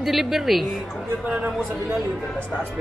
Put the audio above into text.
Delivery. I-compute pa na namo sa Binaliw, taas taas.